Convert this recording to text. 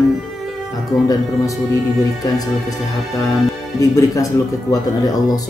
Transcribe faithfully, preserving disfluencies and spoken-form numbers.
Agung dan Permaisuri diberikan selalu kesehatan, diberikan selalu kekuatan oleh Allah.